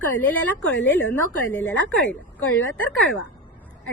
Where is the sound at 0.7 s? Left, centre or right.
Left.